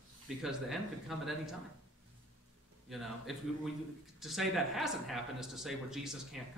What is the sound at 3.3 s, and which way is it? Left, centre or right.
Speech, centre.